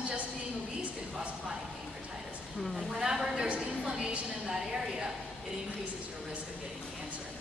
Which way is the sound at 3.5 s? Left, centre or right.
Right.